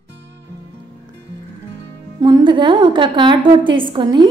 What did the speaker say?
ముందుగా ఒక కార్డ్బోర్డ్ తీసుకొని